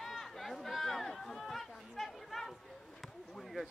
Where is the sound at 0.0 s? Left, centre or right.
Centre.